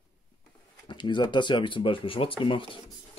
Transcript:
Wie gesagt, das hier habe ich zum Beispiel schwarz gemacht.